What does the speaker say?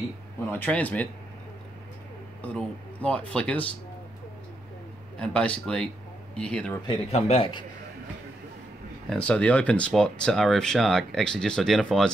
When I transmit, a little light flickers, and basically you hear the repeater come back. And so the OpenSpot to RF Shark actually just identifies